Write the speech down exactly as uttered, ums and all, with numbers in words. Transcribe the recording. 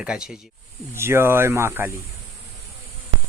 কাছে। জয় মা কালী।